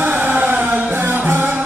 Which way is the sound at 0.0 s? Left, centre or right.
Right.